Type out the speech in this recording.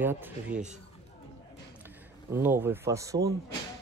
Ряд весь. Новый фасон.